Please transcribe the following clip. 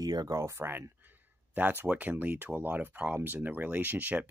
Your girlfriend. That's what can lead to a lot of problems in the relationship.